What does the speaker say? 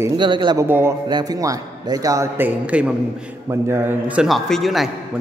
Chuyển cái lavabo ra phía ngoài để cho tiện khi mà mình sinh hoạt phía dưới này. Mình.